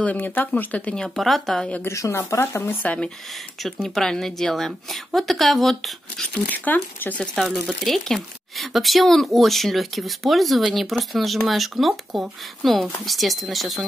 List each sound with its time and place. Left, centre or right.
0.0 s speech: left
0.9 s speech: centre
1.9 s speech: left
2.4 s speech: left
3.8 s a woman's voice: centre
6.5 s speech: left
7.3 s speech: centre